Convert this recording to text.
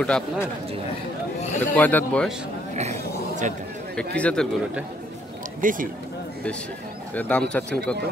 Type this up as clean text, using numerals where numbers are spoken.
ওটা আপনার? এটা কয় দাঁত বয়স? 4 দাঁত। কি জাতের গরু এটা? দেশি। দেশি। এর দাম চাচ্ছেন কত?